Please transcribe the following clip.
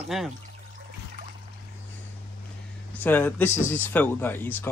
Now. So this is his filter that he's got.